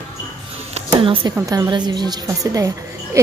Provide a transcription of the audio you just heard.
Eu não sei como tá no Brasil, gente, não faço ideia.